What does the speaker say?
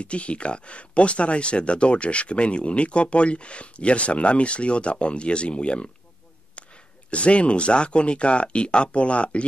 Tihika, postaraj se da dođeš k meni u Nikopolj, jer sam namislio da ondje zimujem. Zenu zakonika i Apola.